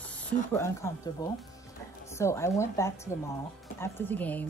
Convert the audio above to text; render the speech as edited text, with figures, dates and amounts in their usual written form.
Super uncomfortable. So I went back to the mall after the game.